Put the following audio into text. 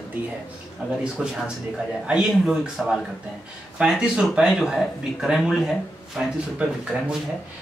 है अगर इसको ध्यान से देखा जाए। आइए हम लोग एक सवाल करते हैं। 35 रुपये जो है विक्रय मूल्य है, 35 रुपये विक्रय मूल्य है।